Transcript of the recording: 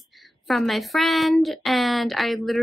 From my friend, and I literally